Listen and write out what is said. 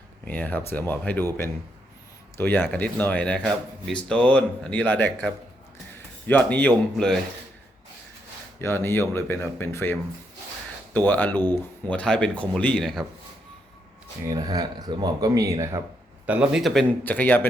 นี่ครับเสือหมอบให้ดูเป็น ตัวอย่างกันนิดหน่อยนะครับ Bridgestone อันนี้ลาเด็กครับ ยอดนิยมเลย ยอดนิยมเลยเป็นเฟรม ตัวอลูหัวท้ายเป็น chromoly นะครับ นี่นะฮะเสือหมอบก็มีนะครับ แต่รถนี้จะเป็นจักรยานเป็น